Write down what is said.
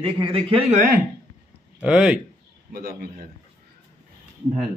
देखे, देखे गए। ओए। बताओ, मैं धर। धर।